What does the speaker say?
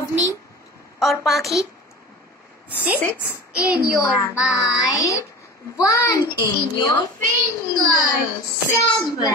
Avni और Pakhi. 6 in your mind, 1 in your finger. 7.